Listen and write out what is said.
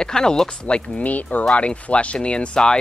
It kind of looks like meat or rotting flesh in the inside.